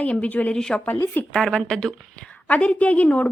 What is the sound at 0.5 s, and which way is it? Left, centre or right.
A woman's voice, centre.